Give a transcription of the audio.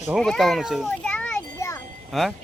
શું બતાવવાનું છે? હા.